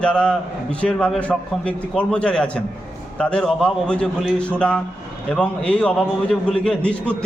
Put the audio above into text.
যারা বিশেষভাবে সক্ষম ব্যক্তি কর্মচারী আছেন তাদের অভাব অভিযোগগুলি শোনা এবং এই অভাব অভিযোগগুলিকে নিষ্পত্তি।